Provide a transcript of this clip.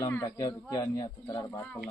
ডাকিয়া ডুকিয়া নিয়ে তো তারা বার করলাম।